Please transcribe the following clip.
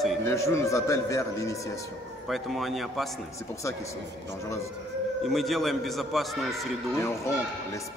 Les jeux nous appellent vers l'initiation. Поэтому они опасны. C'est pour ça qu'ils sont dangereux. И мы делаем безопасную среду. Et on rend l'espace.